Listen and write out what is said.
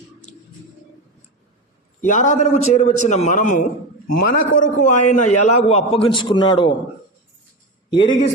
ఈ ఆరాధనకు చేరువచ్చిన మనము మన కొరకు ఆయన ఎలాగూ అప్పగించుకున్నాడో ఎరిగి.